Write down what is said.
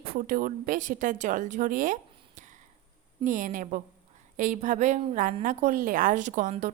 ফুটে উঠবে সেটা জল ঝরিয়ে নিয়ে নেব। এইভাবে রান্না করলে আঁশ গন্ধ।